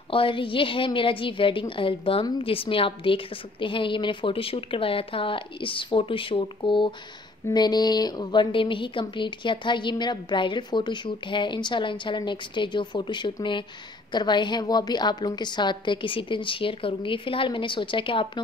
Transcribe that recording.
और ये है मेरा जी वेडिंग एल्बम, जिसमें आप देख सकते हैं ये मैंने फ़ोटो शूट करवाया था। इस फ़ोटो शूट को मैंने वन डे में ही कंप्लीट किया था। ये मेरा bridal photo shoot है। इंशाल्लाह नेक्स्ट डे जो फ़ोटो शूट में करवाए हैं वो अभी आप लोगों के साथ किसी दिन शेयर करूँगी। फ़िलहाल मैंने सोचा कि आप लोगों